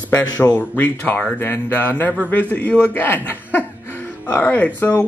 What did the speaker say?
Special retard and never visit you again. All right, so